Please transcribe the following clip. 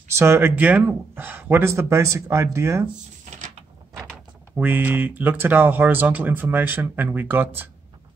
So again, what is the basic idea? We looked at our horizontal information and we got